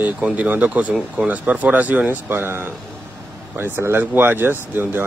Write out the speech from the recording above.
Continuando con las perforaciones para instalar las guayas de donde van.